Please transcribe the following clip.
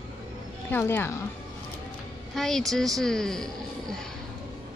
漂亮啊！它一只是。